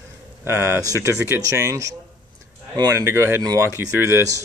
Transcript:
Certificate change. I wanted to go ahead and walk you through this.